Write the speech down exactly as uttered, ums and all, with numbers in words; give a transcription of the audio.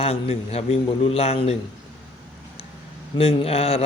างหนึ่งครับวิ่งบนรุ่นล่างหนึ่ง หนึ่งอะไร